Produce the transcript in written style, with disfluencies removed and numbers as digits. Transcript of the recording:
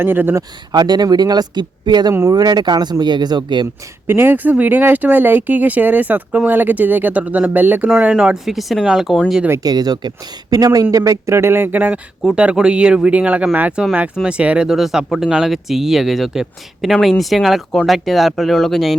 പറഞ്ഞിരുന്നു. അതുകൊണ്ട് തന്നെ വീഡിയോകളെ സ്കിപ്പ് ചെയ്ത് മുഴുവനായിട്ട് കാണാൻ ശ്രമിക്കുക ഗൈസ്. ഓക്കെ, പിന്നെ വീഡിയോ ഇഷ്ടമായി ലൈക്ക് ചെയ്യുക, ഷെയർ ചെയ്യുക, സബ്സ്ക്രൈബ് ഒക്കെ ചെയ്തേക്കുക. തൊട്ട് തന്നെ ബെല്ലൈക്കനോട് നോട്ടിഫിക്കേഷനുകളൊക്കെ ഓൺ ചെയ്ത് വെക്കുക ഗൈസ്. ഓക്കെ, പിന്നെ നമ്മൾ ഇന്ത്യൻ ബൈക്ക് ത്രെഡിലേക്കണ കൂട്ടുകാർ കൂടി ഈ ഒരു വീഡിയോകളൊക്കെ മാക്സിമം ഷെയർ ചെയ്തോട് സപ്പോർട്ടുകളൊക്കെ ചെയ്യുക ഗൈസ്. ഓക്കെ, പിന്നെ നമ്മൾ ഇൻസ്റ്റങ്ങളൊക്കെ കോൺടാക്ട് ചെയ്ത താല്പര്യമുള്ളതൊക്കെ ഞാൻ.